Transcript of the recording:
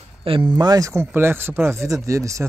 É mais complexo para a vida dele, certo?